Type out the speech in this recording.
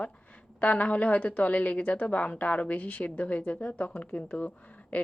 তা না হলে হয়তো তলে লেগে যেত বা আমটা আরও বেশি সেদ্ধ হয়ে যেত, তখন কিন্তু।